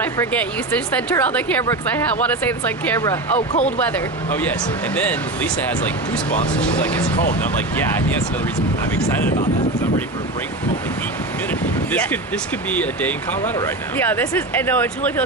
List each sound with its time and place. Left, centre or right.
0.0 s speech: centre
3.3 s speech: left
4.4 s speech: centre
12.7 s speech: centre